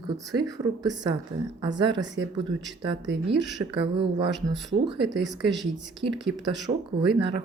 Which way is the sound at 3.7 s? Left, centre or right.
Right.